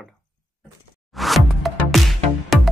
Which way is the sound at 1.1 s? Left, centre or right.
Centre.